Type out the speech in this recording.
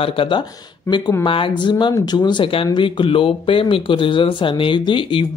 కదా, మీకు maximum June second week లోపే మీకు రిజల్ట్స్ అనేది.